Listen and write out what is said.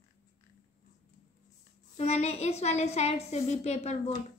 तो मैंने इस वाले साइड से भी पेपर बोट।